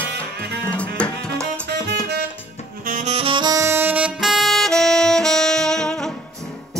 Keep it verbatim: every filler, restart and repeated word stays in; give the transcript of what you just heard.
(no speech)